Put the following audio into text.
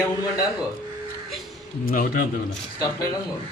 উনুমানটা আনবো? না, ওটা আনতে হবে না। স্টাফটা আনবো।